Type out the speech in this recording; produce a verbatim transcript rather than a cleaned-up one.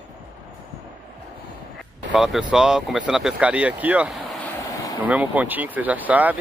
Fala pessoal, começando a pescaria aqui, ó. No mesmo pontinho que você já sabe.